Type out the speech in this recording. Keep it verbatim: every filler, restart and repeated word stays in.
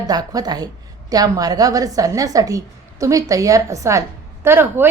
दाखवत आहे. त्या मार्गावर चालण्यासाठी तुम्ही तयार असाल तर होय.